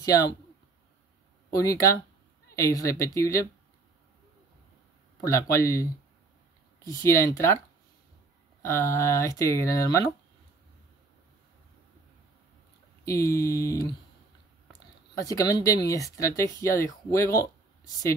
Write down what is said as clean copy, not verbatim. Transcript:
Única e irrepetible por la cual quisiera entrar a este Gran Hermano. Y básicamente mi estrategia de juego sería